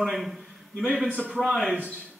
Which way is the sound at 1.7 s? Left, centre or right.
Right.